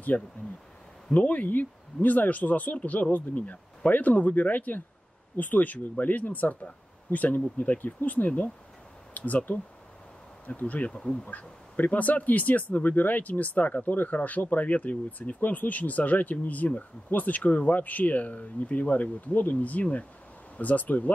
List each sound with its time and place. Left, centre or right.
0.1 s speech: left
10.4 s speech: left
11.0 s speech: centre
11.7 s speech: left